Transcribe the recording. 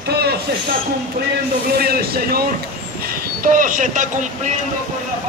Todo se está cumpliendo, gloria al Señor. Todo se está cumpliendo por la